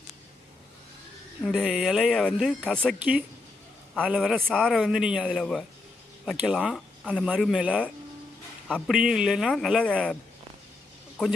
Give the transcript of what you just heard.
இந்த இலையை வந்து கசக்கி அதில் வர சாறை வந்து நீங்கள் அதில் வைக்கலாம் அந்த மரு மேலே. அப்படியும் இல்லைன்னா நல்லா கொஞ்சம்.